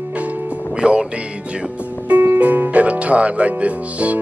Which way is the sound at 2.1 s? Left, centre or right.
Right.